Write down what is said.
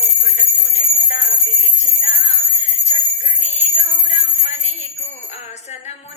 మనసు నిండా పిలిచిన చక్కని గౌరమ్మ నీకు ఆసనము.